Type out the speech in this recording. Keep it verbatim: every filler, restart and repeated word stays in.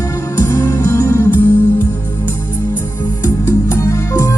(no speech)